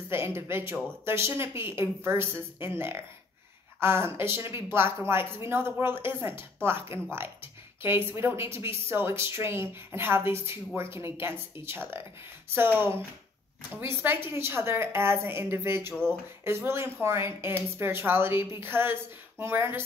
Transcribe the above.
The individual. There shouldn't be a versus in there. It shouldn't be black and white, because we know the world isn't black and white. Okay, so we don't need to be so extreme and have these two working against each other. So respecting each other as an individual is really important in spirituality, because when we're